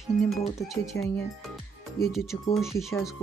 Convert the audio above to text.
मशीनें बहुत अच्छी अच्छी आई हैं। ये जो चकोर शीशा इसको।